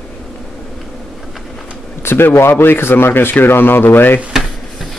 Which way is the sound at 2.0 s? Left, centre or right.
Left.